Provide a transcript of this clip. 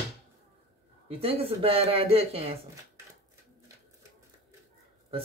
You think it's a bad idea, Cancer. But